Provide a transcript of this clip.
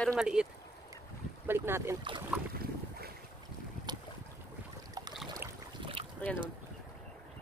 Meron maliit. Balik natin. Ayan o.